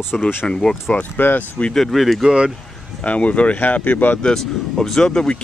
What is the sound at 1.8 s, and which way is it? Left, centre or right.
Speech, centre.